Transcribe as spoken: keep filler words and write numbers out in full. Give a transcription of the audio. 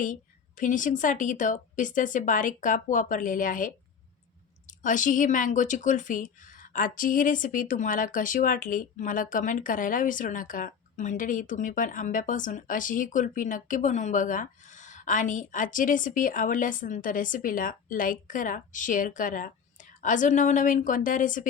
फिनिशिंगसाठी इथं पिस्त्याचे बारीक काप वापरलेले आहे. अशी ही मँगोची कुल्फी. आजची ही रेसिपी तुम्हाला कशी वाटली मला कमेंट करायला विसरू नका. मंडळी, तुम्ही पण आंब्यापासून अशी ही कुल्फी नक्की बनवून बघा आणि आजची रेसिपी आवडली असेल तर रेसिपीला लाईक करा, शेअर करा. अजून नवनवीन कोणत्या रेसिपी.